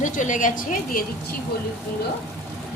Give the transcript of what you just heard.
চলে গেছে, দিয়ে দিচ্ছি হলুদ গুঁড়ো।